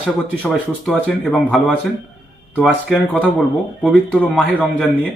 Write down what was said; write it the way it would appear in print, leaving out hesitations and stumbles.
আশা করছি সবাই সুস্থ আছেন এবং ভালো আছেন। তো আজকে আমি কথা বলবো পবিত্র মাহে রমজান নিয়ে।